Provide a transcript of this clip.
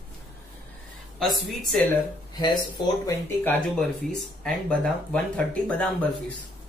A sweet seller has 420 kaju barfis and 130 badam barfis.